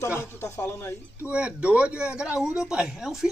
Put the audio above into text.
Tamanho que tu tá falando aí? Tu é doido, é graúdo, pai. É um filho.